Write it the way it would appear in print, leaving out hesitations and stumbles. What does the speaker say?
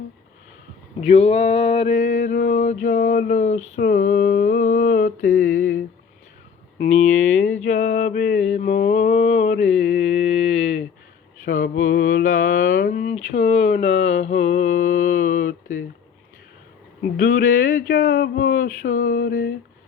জোয়ারের জল স্রোতে নিয়ে যাবে মোরে সব লাঞ্ছনা হতে। দূরে যাব সরে।